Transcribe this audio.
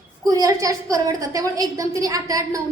Courier charge परवडतात. त्यामुळे एकदम तरी 8-8, 9.